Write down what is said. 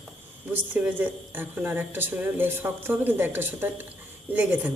বুঝতে হবে যে এখন আর একটার সঙ্গে শক্ত হবে, কিন্তু একটার সাথে একটা লেগে থাকবে।